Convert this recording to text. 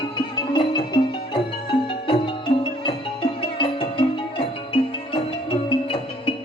(no speech)